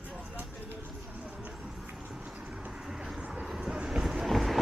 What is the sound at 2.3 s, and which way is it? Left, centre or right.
Vehicle, centre.